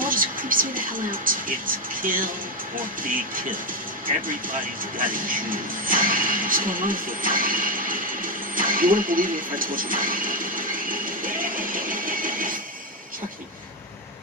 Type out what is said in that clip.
Just creeps me the hell out. It's kill or be killed. Everybody's got to choose. What's going on with you? You wouldn't believe me if I told you. Chucky.